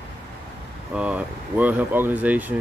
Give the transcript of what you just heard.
World Health Organization.